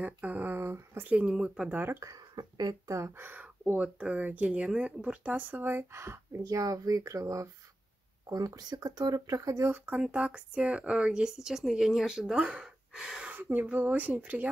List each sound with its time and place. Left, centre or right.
0.0 s speech: right
1.0 s speech: centre
1.7 s speech: right
2.0 s speech: right
3.2 s speech: right
6.4 s speech: right
9.7 s speech: centre
13.3 s speech: right